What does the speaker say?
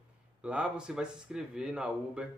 Lá você vai se inscrever na Uber.